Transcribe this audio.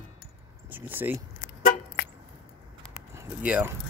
As you can see. But yeah.